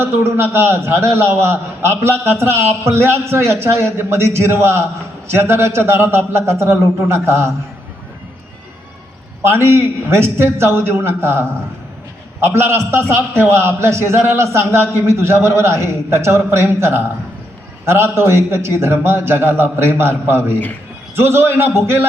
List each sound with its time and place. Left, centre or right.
0.0 s a man's voice: right
9.4 s a man's voice: right